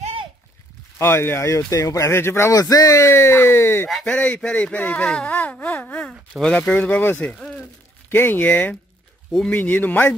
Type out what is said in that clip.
Olha, eu tenho um presente pra você! Peraí, peraí, peraí, peraí. Deixa eu fazer uma pergunta pra você. Quem é o menino mais